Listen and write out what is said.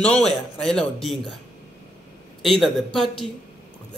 Nowhere Raila Odinga, either the party or the